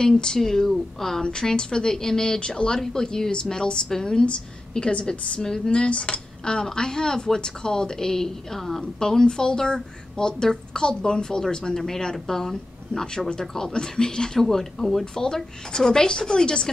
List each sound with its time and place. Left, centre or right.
0.0 s a woman's voice: centre
1.2 s a woman's voice: centre
9.0 s a woman's voice: centre